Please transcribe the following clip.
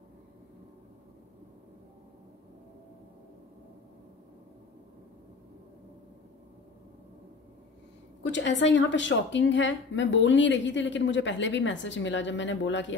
कुछ ऐसा यहाँ पे शॉकिंग है, मैं बोल नहीं रही थी लेकिन मुझे पहले भी मैसेज मिला जब मैंने बोला कि।